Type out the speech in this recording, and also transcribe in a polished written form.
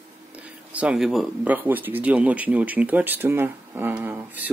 Сам виброхвостик сделан очень и очень качественно. Все.